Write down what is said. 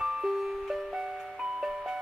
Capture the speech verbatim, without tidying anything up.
(no speech)